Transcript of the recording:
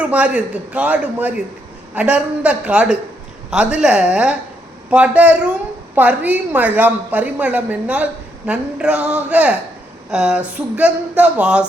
மாதிரி இருக்குது, காடு மாதிரி இருக்குது, அடர்ந்த காடு. அதில் படரும் பரிமளம், பரிமளம் என்னால் நன்றாக சுகந்த.